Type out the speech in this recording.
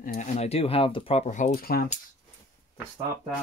And I do have the proper hose clamps to stop that.